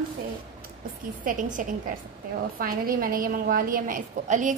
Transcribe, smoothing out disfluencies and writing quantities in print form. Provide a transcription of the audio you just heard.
से उसकी सेटिंग शेटिंग कर सकते हो। फाइनली मैंने ये मंगवा लिया। मैं इसको अली।